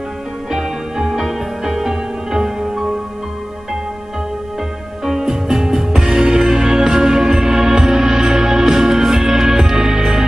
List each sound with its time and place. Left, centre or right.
0.5 s music: centre
5.0 s music: centre